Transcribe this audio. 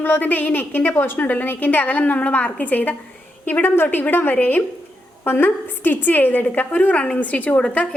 ക്ലോത്തിന്റെ ഈ നെക്കിന്റെ പോർഷൻ ഉണ്ടല്ലോ, നെക്കിന്റെ അകലം നമ്മൾ മാർക്ക് ചെയ്ത ഇവിടം തൊട്ട് ഇവിടം വരെയും ഒന്ന് സ്റ്റിച്ച് ചെയ്തെടുക്കുക. ഒരു റണ്ണിങ് സ്റ്റിച്ച് കൊടുത്ത്.